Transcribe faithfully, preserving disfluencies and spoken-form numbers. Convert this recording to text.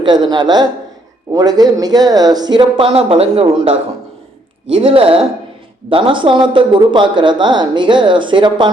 இருக்கிறதுனால உங்களுக்கு மிக சிறப்பான பலன்கள் உண்டாகும். இதில் தனஸ்தானத்தை குரு பார்க்கறது தான் மிக சிறப்பான.